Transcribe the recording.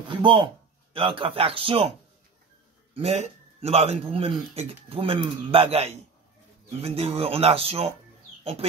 Pi bon, yo ka fè aksyon. Men, nou pa vin pou menm bagay. Nou vin delivre yon nasyon, yon peyi.